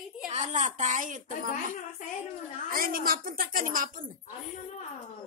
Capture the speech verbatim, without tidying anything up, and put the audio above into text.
ಅಲ್ಲ ತಾಯಿ ಇತ್ತು. ಅದೇ ನಿಮ್ಮ ಅಪ್ಪನ್ ತಕ್ಕ, ನಿಮ್ಮ ಅಪ್ಪನ್.